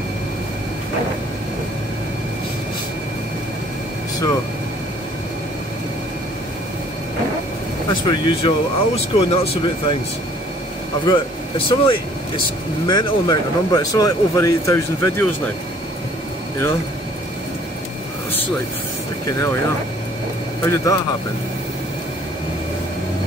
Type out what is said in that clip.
So, as per usual, I always go nuts about things. I've got, it's something like, it's mental amount of number, it's something like over 8,000 videos now. You know? It's like freaking hell, you know? How did that happen?